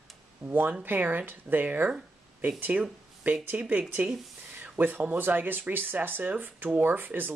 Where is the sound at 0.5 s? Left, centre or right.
Right.